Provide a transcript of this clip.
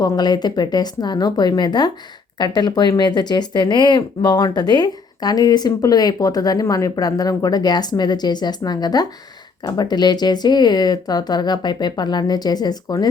పొంగల్ అయితే పెట్టేస్తున్నాను పొయ్యి మీద. కట్టెల పొయ్యి మీద చేస్తేనే బాగుంటుంది, కానీ సింపుల్గా అయిపోతుందని మనం ఇప్పుడు అందరం కూడా గ్యాస్ మీద చేసేస్తున్నాం కదా. కాబట్టి లేచేసి త్వరగా పై పై పనులన్నీ చేసేసుకొని.